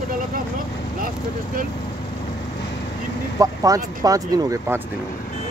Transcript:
डाला था अपना लास्ट पेडेस्टल 5 दिन हो गए, 5 दिन हो गए।